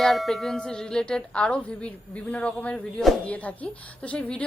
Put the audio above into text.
আর pregnancy related আরও বিভিন্ন রকমের ভিডিও আমি দিয়ে থাকি। তো সেই ভিডিও।